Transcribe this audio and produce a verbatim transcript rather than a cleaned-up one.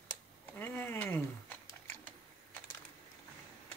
Mmm.